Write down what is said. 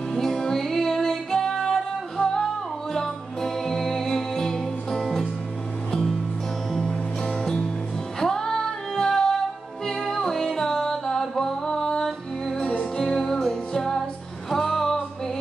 You really got a hold on me. I love you and all I want you to do is just hold me.